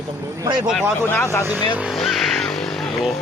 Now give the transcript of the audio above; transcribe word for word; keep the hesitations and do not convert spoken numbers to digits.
ไม่ผมขอตัวน้ำสามสิบเมตร ดู